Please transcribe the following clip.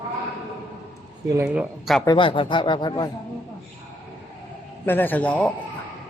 คืออะไรไม่รู้กลับไปไหว้พระไหว้พระไหว้ ไม่ได้เขย่า